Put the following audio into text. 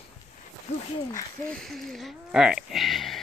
Okay, Alright.